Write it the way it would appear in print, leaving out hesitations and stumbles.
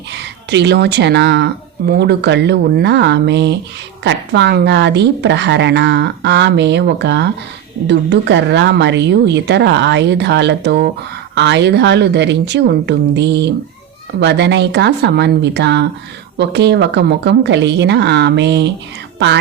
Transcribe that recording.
త్రిలోచన, మూడు కళ్ళు ఉన్న ఆమె. ఖట్వాంగాది ప్రహరణ, ఆమె ఒక దుడ్డుకర్ర మరియు ఇతర ఆయుధాలతో ఆయుధాలు ధరించి ఉంటుంది. వదనైక సమన్విత, ఒకే ఒక ముఖం కలిగిన ఆమె.